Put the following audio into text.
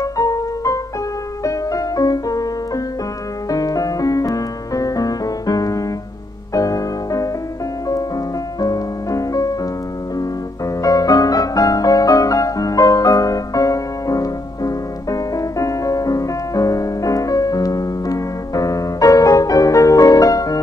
(no speech)